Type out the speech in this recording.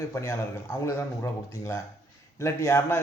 பணியாளர்கள் அவங்களுக்கு தான் 100 ரூவா கொடுத்தீங்களா? இல்லாட்டி யாருன்னா.